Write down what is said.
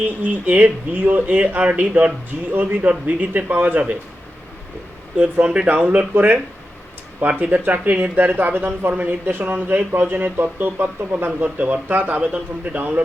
eaboard.gov.bd-তে পাওয়া যাবে। তো এই ফর্মটি ডাউনলোড করে প্রার্থীদের চাকরি নির্ধারিত আবেদন ফর্মে নির্দেশনা অনুযায়ী প্রয়োজনীয় তথ্য উপাত্ত প্রদান করতে হবে। অর্থাৎ আবেদন ফর্মটি ডাউনলোড।